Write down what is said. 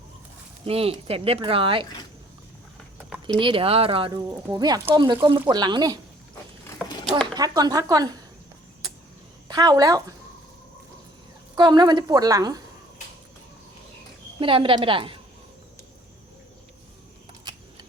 นี่เสร็จเรียบร้อย ทีนี้เดี๋ยวรอดู โอ้โหไม่อยากก้มเลยก้มแล้วปวดหลังนี่ โอ้ยพักก่อนพักก่อน เท่าแล้ว ก้มแล้วมันจะปวดหลัง ไม่ได้ไม่ได้ไม่ได้